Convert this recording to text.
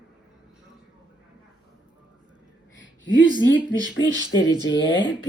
175 dereceye.